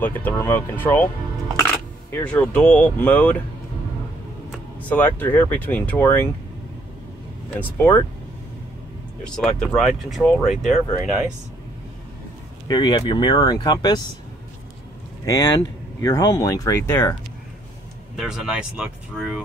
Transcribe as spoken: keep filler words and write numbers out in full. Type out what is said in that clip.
Look at the remote control. Here's your dual mode selector here between touring and sport. Your selective ride control right there, very nice. Here you have your mirror and compass and your HomeLink right there. There's a nice look through.